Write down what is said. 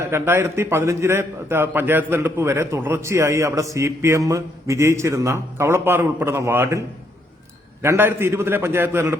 2015 പഞ്ചായത്ത് തെരഞ്ഞെടുപ്പ് വരെ തുടർച്ചയായി അവിടെ CPM വിജയിച്ചിരുന്ന കവളപ്പാറ ഉൾപ്പെടുന്ന വാർഡിൽ 2020 പഞ്ചായത്ത് തെരഞ്ഞെടുപ്പ്.